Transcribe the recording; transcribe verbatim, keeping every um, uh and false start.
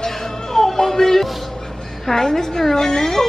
Oh, mommy. Hi, Miss Verona.